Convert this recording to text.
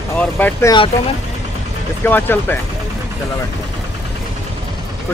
और बैठते हैं ऑटो में, इसके बाद चलते हैं। चलो बैठते हैं।